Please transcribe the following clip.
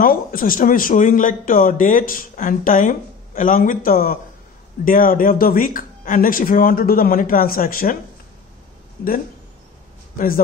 Now system is showing like date and time along with day of the week. And next, if you want to do the money transaction, then press the